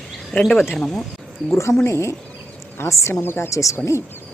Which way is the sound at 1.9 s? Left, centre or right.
Left.